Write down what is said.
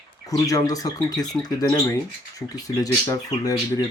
Kuru camda sakın kesinlikle denemeyin. Çünkü silecekler fırlayabilir ya.